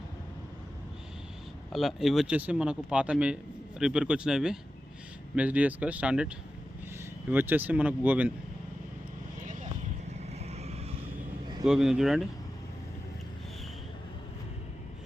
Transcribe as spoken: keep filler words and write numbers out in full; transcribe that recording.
అలా ఇవి వచ్చేసి మనకు పాత మే రిపేర్కి వచ్చినవి మెస్డిఎస్ స్టాండర్డ్. ఇవి వచ్చేసి మనకు గోవింద్ గోవింద్ చూడండి.